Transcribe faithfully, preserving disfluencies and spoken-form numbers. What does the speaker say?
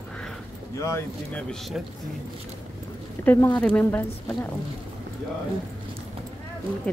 ياي الدنيا بالشتي. Ito yung mga remembrance pala, oh. ياي. Okay.